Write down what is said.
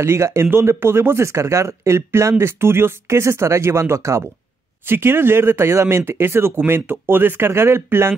Liga en donde podemos descargar el plan de estudios que se estará llevando a cabo. Si quieres leer detalladamente ese documento o descargar el plan.